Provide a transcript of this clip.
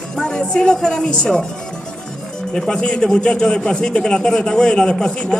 Marcelo Jaramillo. Despacito, muchachos, despacito, que la tarde está buena, despacito.